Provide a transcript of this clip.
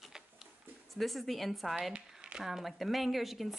So this is the inside, like the mangoes you can